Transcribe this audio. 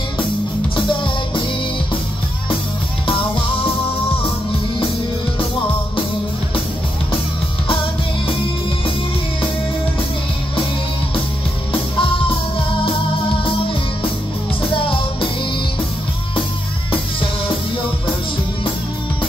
To beg me. I want you to want me. I need you to need me. I love you to love me. Shine your brown shoes.